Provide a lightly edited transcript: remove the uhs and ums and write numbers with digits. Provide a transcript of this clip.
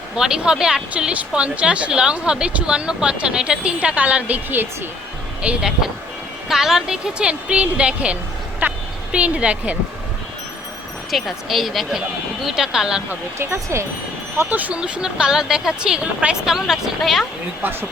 Body হবে 48-50, long হবে 54-55। এটা তিনটা কালার দেখিয়েছি। এই দেখেন কালার দেখেছেন, প্রিন্ট দেখেন, প্রিন্ট দেখেন, ঠিক আছে। এই যে দেখেন দুইটা কালার হবে, ঠিক আছে। কত সুন্দর সুন্দর কালার দেখাচ্ছি। এগুলো প্রাইস কেমন রাখছেন ভাইয়া? 500।